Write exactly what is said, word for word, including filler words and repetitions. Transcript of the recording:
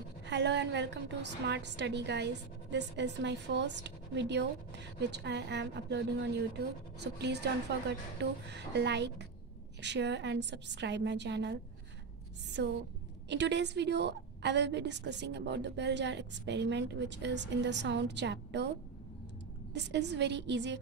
Hello and welcome to Smart Study, guys. This is my first video which I am uploading on YouTube. So please don't forget to like, share and subscribe my channel. So in today's video I will be discussing about the bell jar experiment, which is in the sound chapter. This is very easy.